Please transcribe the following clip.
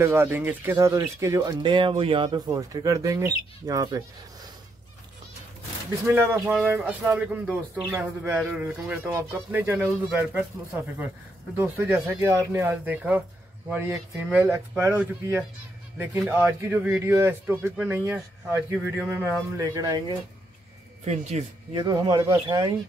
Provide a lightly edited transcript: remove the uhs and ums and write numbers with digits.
लगा देंगे इसके साथ, और इसके जो अंडे हैं वो यहाँ पे फोस्टर कर देंगे यहाँ पे। बिस्मिल्लाहिर्रहमानिर्रहीम। अस्सलाम वालेकुम दोस्तों, मैं हूं ज़ुबैर और welcome करता हूं आपका अपने चैनल ज़ुबैर पेट्स मुसाफिर पर। तो दोस्तों, जैसा कि आपने आज देखा, हमारी एक फ़ीमेल एक्सपायर हो चुकी है, लेकिन आज की जो वीडियो है इस टॉपिक पर नहीं है। आज की वीडियो में हम लेकर आएंगे फिंचीज़। ये तो हमारे पास है ही।